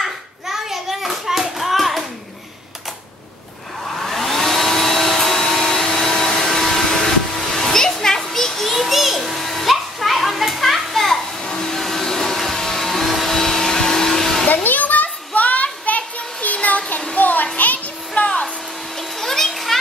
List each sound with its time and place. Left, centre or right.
0.0 s hands: centre
4.0 s hair dryer: centre
6.1 s a sound: centre
8.7 s children playing: centre
11.5 s vacuum cleaner: centre
13.4 s vacuum cleaner: centre
14.5 s children playing: left
17.2 s children playing: left
18.1 s music: left
18.9 s a sound: centre
19.5 s children playing: centre